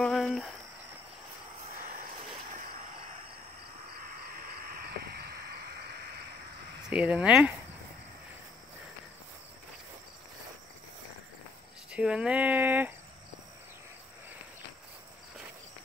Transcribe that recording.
One. See it in there? There's two in there.